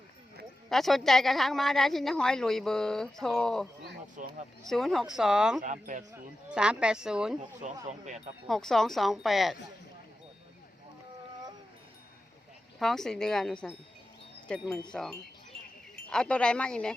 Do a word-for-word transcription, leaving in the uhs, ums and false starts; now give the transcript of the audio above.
ถ้าสนใจก็ทักมาได้ที่นายฮ้อยหลุยเบอร์โทร ศูนย์หกสองครับ ศูนย์หกสอง สามแปดศูนย์ สามแปดศูนย์ หกสองสองแปดครับผม หกสองสองแปดท้องสี่เดือนว่าซั่นเจ็ดหมื่นสองเอาตัวใดมาอีกเนี่ย